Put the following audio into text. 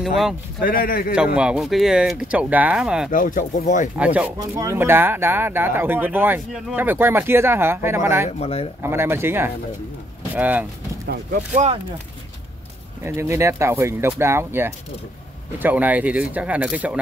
Đúng không? Đây. Trồng ở một cái chậu đá mà. Đâu chậu con voi. À chậu nhưng mà đá tạo hình con voi. Chắc phải quay mặt kia ra hả? Hay là mặt này? Mặt này. À, mặt này mặt chính à? À. Đẳng cấp quá nhỉ. Những cái nét tạo hình độc đáo nhỉ. Cái chậu này thì chắc hẳn là cái chậu này.